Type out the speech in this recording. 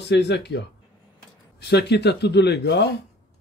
Vocês aqui, ó. Isso aqui tá tudo legal.